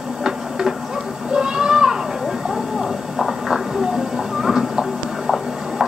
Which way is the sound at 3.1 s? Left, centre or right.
Centre.